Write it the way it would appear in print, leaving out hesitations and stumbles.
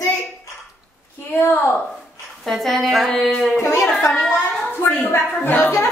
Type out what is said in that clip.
Three. Cute. Can we get a funny one? Go back for Let's get a